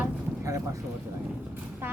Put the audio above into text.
550 বছর আগে।